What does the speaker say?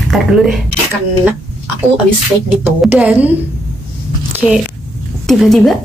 Ntar dulu deh, karena aku habis take gitu dan kayak tiba-tiba.